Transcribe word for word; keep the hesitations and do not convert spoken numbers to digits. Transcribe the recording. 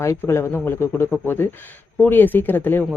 வாய்ப்புகளை வந்து உங்களுக்கு கொடுக்க போகுது. கூடிய சீக்கிரத்திலே உங்கள்.